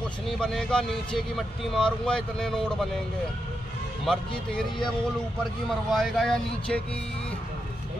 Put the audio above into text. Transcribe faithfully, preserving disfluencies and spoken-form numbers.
कुछ नहीं बनेगा, नीचे की मट्टी मारूंगा इतने नोट बनेंगे। मर्जी तेरी है, बोल ऊपर की मरवाएगा या नीचे की।